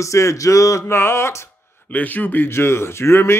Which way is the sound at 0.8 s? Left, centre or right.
Left.